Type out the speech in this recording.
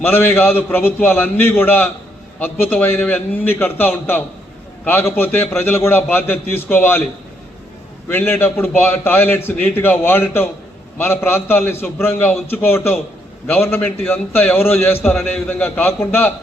మనమే కాదు, ప్రభుత్వాలన్నీ కూడా అద్భుతమైనవి అన్నీ కడతా ఉంటాం. కాకపోతే ప్రజలు కూడా బాధ్యత తీసుకోవాలి. వెళ్ళేటప్పుడు టాయిలెట్స్ నీట్గా వాడటం, మన ప్రాంతాల్ని శుభ్రంగా ఉంచుకోవటం, గవర్నమెంట్ ఇదంతా ఎవరో చేస్తారనే విధంగా కాకుండా.